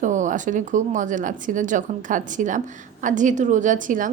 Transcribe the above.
তো আসলে খুব মজা লাগছিল যখন খাচ্ছিলাম। আর যেহেতু রোজা ছিলাম।